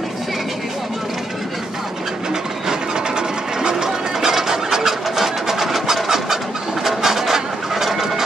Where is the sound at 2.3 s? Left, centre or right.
Right.